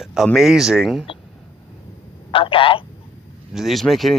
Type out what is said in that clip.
Amazing. Okay. Do these make any